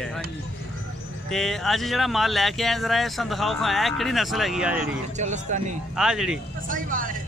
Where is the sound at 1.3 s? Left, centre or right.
Centre.